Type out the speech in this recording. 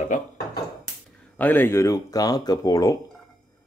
അതിലേക്കൊരു 1/4 കപ്പോളം.